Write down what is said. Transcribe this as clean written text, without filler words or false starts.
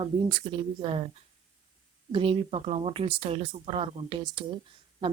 Beans gravy பார்க்கலாம். Hotel ஸ்டைலில் சூப்பராக இருக்கும் டேஸ்ட்டு. நான்.